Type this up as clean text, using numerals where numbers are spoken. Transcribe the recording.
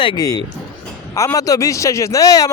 নাকি? আমার তো বিশ্বাস হচ্ছে না। এই।